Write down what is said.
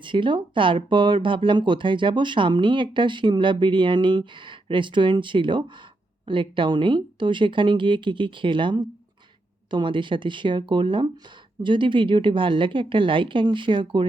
ছিল। তারপর ভাবলাম কোথায় যাব, সামনেই একটা সিমলা বিরিয়ানি রেস্টুরেন্ট ছিল লেকটাউনেই। তো সেখানে গিয়ে কী কী খেলাম তোমাদের সাথে শেয়ার করলাম। যদি ভিডিওটি ভালো লাগে একটা like and share করে।